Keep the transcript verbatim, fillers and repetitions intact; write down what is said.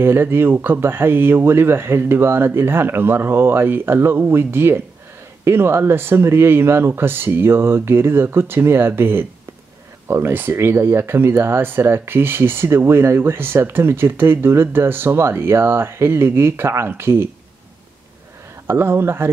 Eheladii uu ka baxay iyo weliba xildhibaanad Ilhaan Cumar oo ay Alle u weydiiyeen inuu Alle samiriyo iimaan uu ka siiyo geerida ku timi aabaheed. Kolonel Siciid ayaa ka mid ahaa saraakiishii sida weyn ay ugu xisaabtami jirtay dowladda Soomaaliya xilligii kacaankii. Allaha u naxariis.